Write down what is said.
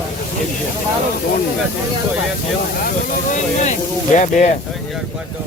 બે બે.